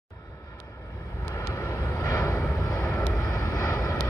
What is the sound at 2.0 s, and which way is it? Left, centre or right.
Vehicle, left.